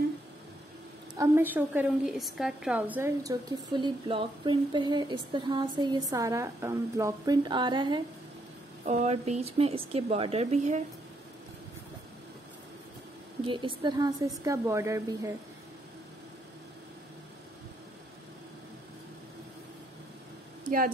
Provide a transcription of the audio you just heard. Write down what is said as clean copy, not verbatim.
अब मैं शो करूंगी इसका ट्राउज़र जो कि fully block print पे है। इस तरह से ये सारा ब्लॉक प्रिंट आ रहा है और बीच में इसके बॉर्डर भी है। ये इस तरह से इसका बॉर्डर भी है। या।